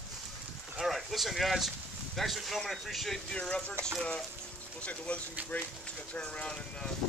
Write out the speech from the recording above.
All right, listen, guys. Thanks for coming. I appreciate your efforts. Looks like the weather's gonna be great. It's gonna turn around and.